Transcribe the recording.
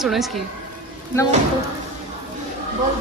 सुनो इसकी। नमस्ते।